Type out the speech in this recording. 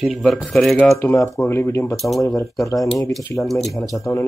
फिर वर्क करेगा तो मैं आपको अगली वीडियो में बताऊंगा ये वर्क कर रहा है नहीं। अभी तो फिलहाल मैं दिखाना चाहता हूँ। उन्होंने।